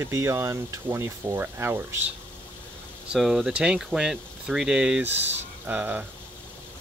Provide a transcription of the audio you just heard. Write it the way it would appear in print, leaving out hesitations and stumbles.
To be on 24 hours. So the tank went 3 days.